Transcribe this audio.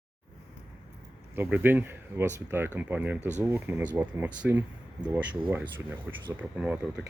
Добрий день, вас вітає компанія МТЗОК. Мене звати Максим. До вашої уваги сьогодні я хочу запропонувати отакий.